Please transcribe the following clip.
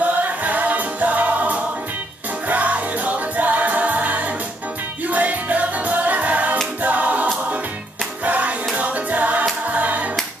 But a hound dog, crying all the time. You ain't nothing but a hound dog, crying all the time.